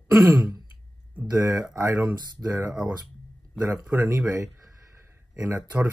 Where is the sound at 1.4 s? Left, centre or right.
Right.